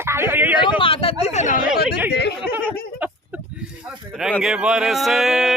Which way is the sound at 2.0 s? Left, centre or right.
Right.